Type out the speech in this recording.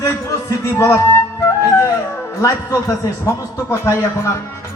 এই পরিস্থিতি বাবা, এই যে লাইফ চলতেছে, সমস্ত কথাই এখন আর।